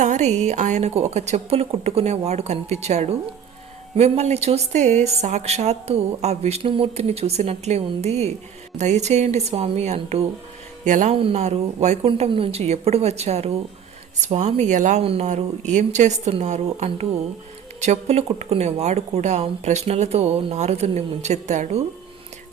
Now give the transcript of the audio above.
ఒకసారి ఆయనకు ఒక చెప్పులు కుట్టుకునేవాడు కనిపించాడు. మిమ్మల్ని చూస్తే సాక్షాత్తు ఆ విష్ణుమూర్తిని చూసినట్లే ఉంది, దయచేయండి స్వామి అంటూ, ఎలా ఉన్నారు, వైకుంఠం నుంచి ఎప్పుడు వచ్చారు, స్వామి ఎలా ఉన్నారు, ఏం చేస్తున్నారు అంటూ చెప్పులు కుట్టుకునేవాడు కూడా ప్రశ్నలతో నారదుణ్ణి ముంచెత్తాడు.